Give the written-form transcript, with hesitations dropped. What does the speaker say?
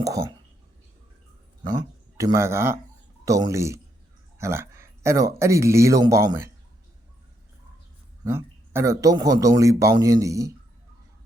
ခွန်နော်ဒီမှာက3 4ဟဟလား။အဲ့တော့အဲ့ဒီ၄လုံးပေါင်းမယ်နော်အဲ့တော့3ခွန်3 4ပေါင်းခြင်းဒီ